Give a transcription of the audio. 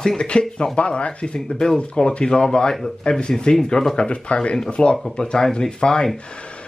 I think the kit's not bad. I actually think the build quality is alright. Everything seems good. Look, I've just piled it into the floor a couple of times and it's fine.